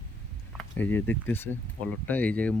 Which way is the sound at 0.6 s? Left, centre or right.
Centre.